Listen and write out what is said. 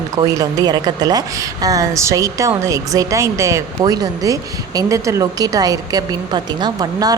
கோயில் வந்து இறக்கத்தில் ஸ்ட்ரைட்டாக வந்து எக்ஸைட்டாக இந்த கோயில் வந்து எந்த இடத்துல லொக்கேட் ஆகிருக்கு அப்படின்னு பார்த்தீங்கன்னா.